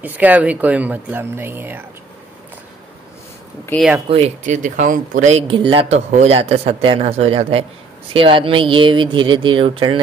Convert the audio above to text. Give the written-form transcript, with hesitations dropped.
इसका भी कोई मतलब नहीं है यार। क्योंकि आपको एक चीज़ दिखाऊं, पूरा ही गिल्ला तो हो जाता है, सत्यानाश हो जाता है। इसके बाद में ये भी धीरे धीरे उछलने।